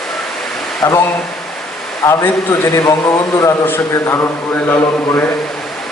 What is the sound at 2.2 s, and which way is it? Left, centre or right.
A man's voice, left.